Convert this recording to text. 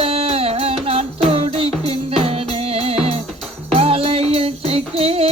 நான் துடிக்கின்றேனே, வலையில் சிக்கி.